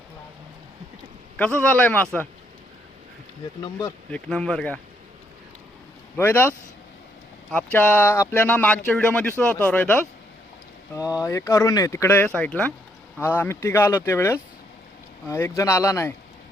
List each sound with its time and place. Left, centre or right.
1.4 s a man's voice: centre
3.6 s speech: centre
4.1 s a man's voice: centre
6.1 s speech: centre
7.5 s a man's voice: centre